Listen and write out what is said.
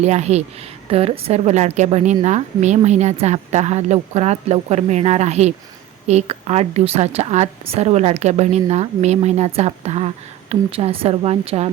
आहे. तर सर्व लाडक्या बहिणींना मे महिन्याचा हप्ता हा लवकरात लवकर मिळणार आहे. एक 8 दिवसाच्या आत सर्व लाडक्या बहिणींना मे महिन्याचा हप्ता हा तुमच्या सर्वांच्या.